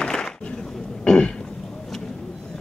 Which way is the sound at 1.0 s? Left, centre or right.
Centre.